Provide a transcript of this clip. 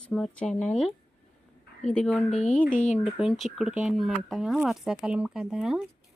More channel. ఇదిగోండి, ఇది ఎండిపోయిన చిక్కుడుకాయ అనమాట. వర్షాకాలం కదా.